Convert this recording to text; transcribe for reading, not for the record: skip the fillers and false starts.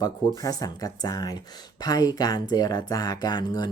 ครุฑพระสังกัจจายไพ่การเจรจาการเงิน